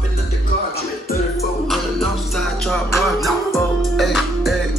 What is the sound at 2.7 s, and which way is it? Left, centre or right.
Music, centre.